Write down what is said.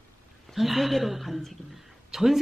전 세계로 가는 책입니다. 전.